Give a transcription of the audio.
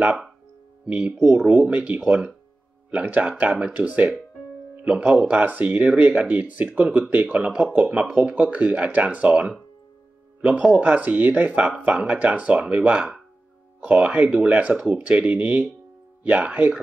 ลับ มีผู้รู้ไม่กี่คน หลังจากการบรรจุเสร็จ หลวงพ่อโอภาสีได้เรียกอดีตศิษย์ก้นกุฏิของหลวงพ่อกบมาพบก็คืออาจารย์สอน หลวงพ่อโอภาสีได้ฝากฝังอาจารย์สอนไว้ว่า ขอให้ดูแลสถูปเจดีย์นี้ อย่าให้